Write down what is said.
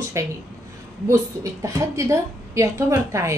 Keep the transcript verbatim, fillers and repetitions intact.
شهيد. بصوا التحدي ده يعتبر تعادل.